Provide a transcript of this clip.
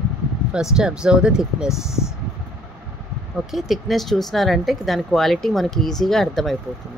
First observe the thickness. Okay, thickness చూసినారంటే దాని quality మనకి ఈజీగా అర్థమైపోతుంది.